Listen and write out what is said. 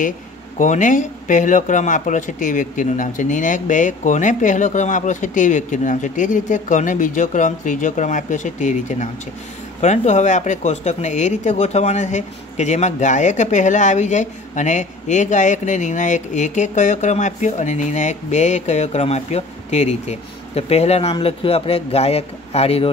કોને પહેલો ક્રમ આપેલો છે તે વ્યક્તિનું નામ છે. નિર્ણાયક બેએ કોને પહેલો ક્રમ આપેલો છે તે વ્યક્તિનું નામ છે. તે જ રીતે કોને બીજો ક્રમ, ત્રીજો ક્રમ આપ્યો છે તે રીતે નામ છે. પરંતુ હવે આપણે કોષ્ટકને એ રીતે ગોઠવવાના છે કે જેમાં ગાયક પહેલાં આવી જાય અને એ ગાયકને નિર્ણાયક એકે કયો ક્રમ આપ્યો અને નિર્ણાયક બેએ કયો ક્રમ આપ્યો તે રીતે. તો પહેલાં નામ લખ્યું આપણે ગાયક આડી.